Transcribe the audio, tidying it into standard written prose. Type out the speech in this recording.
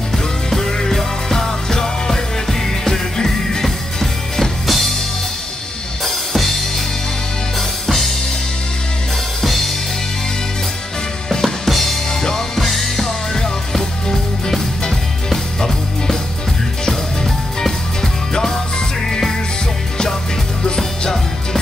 Glömmer jag att jag är lite lik. Jag menar jag fått nog, jag vågar ut jag. Jag ser som jag vill, som jag inte.